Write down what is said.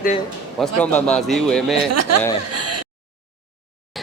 တယ် One Stop မှာဈေးဝယ်မယ်အဲ။